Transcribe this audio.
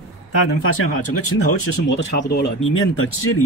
大家能发现哈，整个琴头其实磨得差不多了，里面的肌理。